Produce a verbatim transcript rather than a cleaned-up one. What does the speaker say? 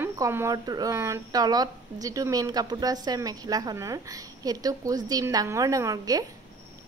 কমৰ তলত যিটো মেইন কাপোৰটো আছে মেখেলাখনৰ, সেইটো কোচ দিম ডাঙৰ ডাঙৰকৈ।